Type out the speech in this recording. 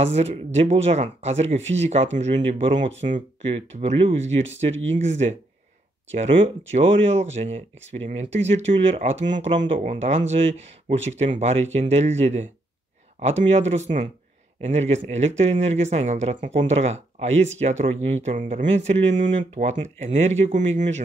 Деп болжаған. Қазіргі физика атом жөнінде бұрынғы түсінікке түбірлі өзгерістер енгізді. Теориялық және эксперименттік зерттеулер атомның құрамында ондаған жай бөлшектердің бар екенін дәлелдеді. Атом ядросының энергиясын электр энергиясына айналдыратын қондырғы АЭС ядро нейтрондарымен әсерленуінен туатын энергия көмегімен.